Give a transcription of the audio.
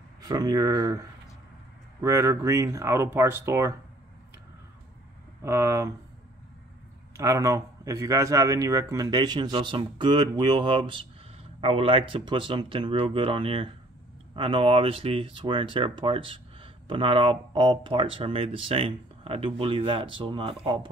From your red or green auto parts store. I don't know. If you guys have any recommendations of some good wheel hubs, I would like to put something real good on here. I know obviously it's wear and tear parts, but not all parts are made the same. I do believe that, so not all parts.